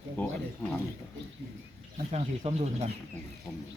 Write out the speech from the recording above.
ตัวอันข้างหลังนี่ มันจั่งสิสมดุลกัน ผม